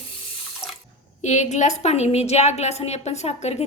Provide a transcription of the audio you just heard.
एक ग्लास पाणी, मी ज्या ग्लासाने आपण साखर घेतली.